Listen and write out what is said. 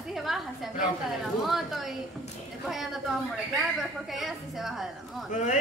Sí se baja, se avienta de la moto y después ella anda toda moreteada, pero es porque ella sí se baja de la moto.